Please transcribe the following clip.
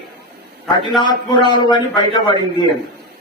కఠినాత్మురాలు అని బయటపడింది అని.